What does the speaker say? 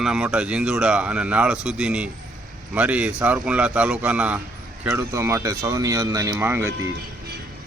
નાના મોટા ઝીંઝુડા અને નાળ સુધીની મારી સાવરકુંડલા તાલુકાના ખેડૂતો માટે સૌની યોજનાની માંગ હતી.